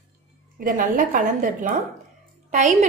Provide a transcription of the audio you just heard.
இதை நல்லா கலந்துடலாம். டைம்.